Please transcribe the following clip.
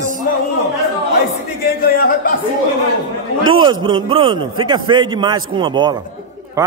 Uma. Aí se ninguém ganhar, vai pra cima de novo. Duas, Bruno. Bruno, fica feio demais com uma bola.